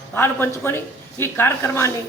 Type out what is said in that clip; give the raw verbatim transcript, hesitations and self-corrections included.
పాలు పంచుకొని ఈ కార్యక్రమాన్ని.